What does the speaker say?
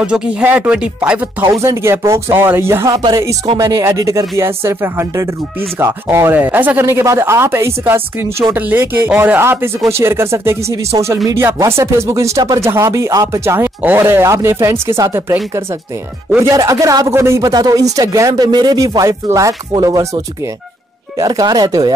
जो कि है 25,000 के अप्रोक्स। और यहाँ पर इसको मैंने एडिट कर दिया है सिर्फ 100 रुपीज का। और ऐसा करने के बाद आप इसका स्क्रीनशॉट लेके और आप इसको शेयर कर सकते हैं किसी भी social media, WhatsApp, Facebook, Insta पर, जहां भी आप चाहें, और अपने फ्रेंड्स के साथ प्रैंक कर सकते हैं। और यार अगर आपको नहीं पता तो इंस्टाग्राम पे मेरे भी 5 लाख फॉलोवर्स हो चुके हैं। यार कहाँ रहते हो यार?